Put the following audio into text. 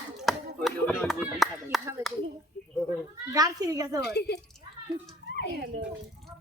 গাড় ছিঁড়ে গেছে ওর।